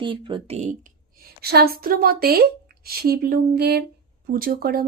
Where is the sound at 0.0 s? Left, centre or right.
Centre.